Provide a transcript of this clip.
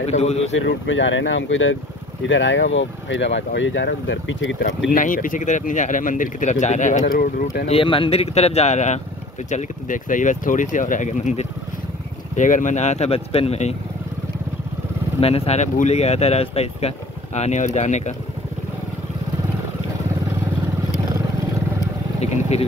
तो दूसरे रूट में जा रहे हैं ना, हमको इधर आएगा वो फरीदाबाद, और ये जा रहा है उधर पीछे की तरफ। नहीं, पीछे की तरफ नहीं जा रहा है, मंदिर की तरफ जा रहा है। वाला रूट है ना, ये मंदिर की तरफ जा रहा है। तो चल के तो देख सही, बस थोड़ी सी और आएगा मंदिर। एक बार मैंने आया था बचपन में ही, मैंने सारा भूल ही गया था रास्ता इसका आने और जाने का, लेकिन फिर।